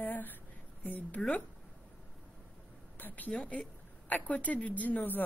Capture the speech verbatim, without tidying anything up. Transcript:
Et bleu. Papillon est à côté du dinosaure.